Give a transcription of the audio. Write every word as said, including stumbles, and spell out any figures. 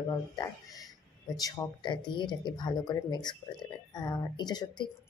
About that. ছকটা দিয়ে এটাকে ভালো করে মিক্স করে দেবেন। আর এটা সত্যি খুব।